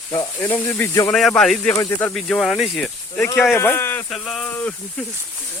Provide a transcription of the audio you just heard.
এরকম যে ভিডিও বানাই আর বাড়িত দেখুন, তার ভিডিও বানানি শেষ। ये क्या है भाई? Hello.